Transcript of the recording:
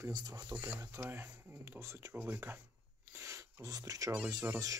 Дитинства, хто пам'ятає, досить велика. Зустрічались зараз ще.